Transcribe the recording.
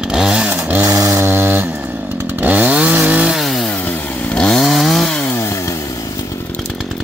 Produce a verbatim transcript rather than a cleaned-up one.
(no speech)